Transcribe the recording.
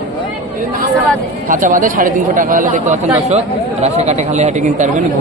খাঁচা বাদে 350 টাকা হলে দেখতে পাচ্ছেন দর্শক, রাজশাহী কাটাখালী হাটে কিনতে পারবেন।